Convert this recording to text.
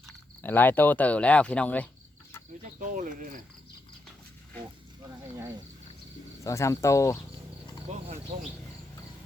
หลายโตเติบแล้วพี่น้องเอ้ย มีจักโตเลยเนี่ย โอ้ตัวนั้นให้ใหญ่ สองสามโต เบิ่งหันทง